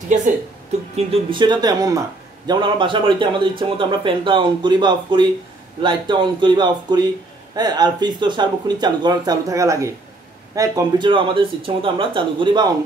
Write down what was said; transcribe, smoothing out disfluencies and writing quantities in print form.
ঠিক আছে? তো কিন্তু বিষয়টা তো এমন না। যেমন আমরা বাসা বাড়িতে আমাদের ইচ্ছা মতো আমরা ফ্যানটা অন করি বা অফ করি, লাইটটা অন করি বা অফ করি, হ্যাঁ, আর ফ্রিজ তো সার্বক্ষণিক চালু থাকা লাগে, হ্যাঁ, কম্পিউটারও আমাদের ইচ্ছা মতো আমরা চালু করি বা।